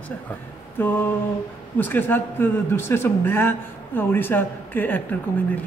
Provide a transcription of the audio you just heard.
तो उसके साथ दूसरे सब नया उड़ीसा के एक्टर को मैंने।